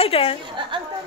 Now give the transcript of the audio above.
Hi there.